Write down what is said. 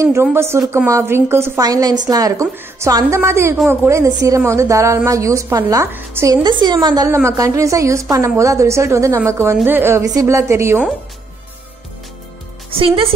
ரொம்ப சுருக்கமாக wrinkles, fine லைன்ஸ்லாம் இருக்கும். ஸோ அந்த மாதிரி இருக்கவங்க கூட இந்த சீரமை வந்து தாராளமாக யூஸ் பண்ணலாம். ஸோ எந்த சீரமாக இருந்தாலும் நம்ம கண்டினியூஸாக யூஸ் பண்ணும்போது அது ரிசல்ட் வந்து நமக்கு வந்து விசிபிளாக தெரியும். ஸோ இந்த